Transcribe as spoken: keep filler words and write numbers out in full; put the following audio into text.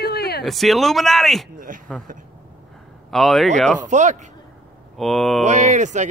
It's the Illuminati. Oh, there you go. What the fuck? Whoa. Wait a second.